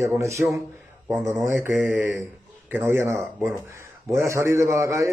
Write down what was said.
Conexión, cuando no es que no había nada. Bueno, voy a salir de para la calle.